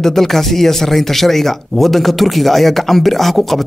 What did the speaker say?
Dalkaasi iyo sarreynta sharciga. Waddanka Turkiga ayaa gacan bir ah ku qabatay.